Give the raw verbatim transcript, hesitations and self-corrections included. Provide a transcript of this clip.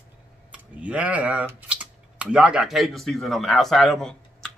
Yeah. Y'all got Cajun seasoning on the outside of them.